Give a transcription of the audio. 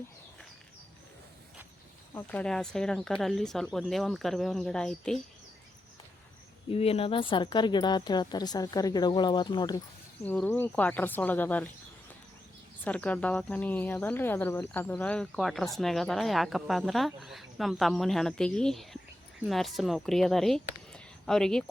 ಆ ಕಡೆ ಆ ಸೈಡ್ ಅಂಕರ್ ಅಲ್ಲಿ ಸ್ವಲ್ಪ ಒಂದೇ ಒಂದು ಕರಿಬೇವಿನ ಗಿಡ ಐತಿ. ಇವು ಏನದ ಸರ್ಕಾರಿ ಗಿಡ ಅಂತ ಹೇಳ್ತಾರೆ. ಸರ್ಕಾರಿ ಗಿಡಗಳು ಅವತ್ ನೋಡ್ರಿ. ಇವರು ಕ್ವಾರ್ಟರ್ಸ್ ಒಳಗೆ ಅದಾರ ರೀ. ಸರ್ಕಾರ ದವಾಖಾನೆ ಅದಲ್ರಿ, ಅದ್ರಾಗ ಕ್ವಾರ್ಟರ್ಸ್ನಾಗ ಅದಾರ. ಯಾಕಪ್ಪ ಅಂದ್ರೆ ನಮ್ಮ ತಮ್ಮನ ಹೆಂಡತಿಗೆ ನರ್ಸ್ ನೌಕರಿ ಅದ ರೀ. ಅವರಿಗೆ.